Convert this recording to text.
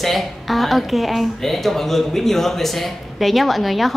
Xe. À, ok anh. Để cho mọi người cũng biết nhiều hơn về xe. Đấy nhá mọi người nhá.